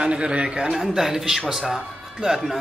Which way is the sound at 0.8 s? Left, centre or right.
Centre.